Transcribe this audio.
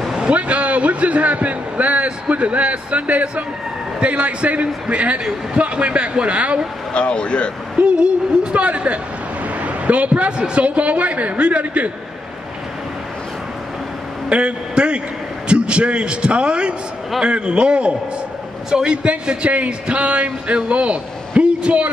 What just happened last Sunday or something? Daylight savings, the clock went back, what, an hour? Hour, yeah. Who started that? The oppressor, so-called white man. Read that again. And think to change times and laws. So he thinks to change times and laws. Who taught